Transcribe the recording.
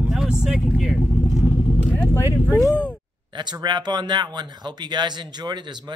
That was second gear. That laid it pretty good. That's a wrap on that one. Hope you guys enjoyed it as much.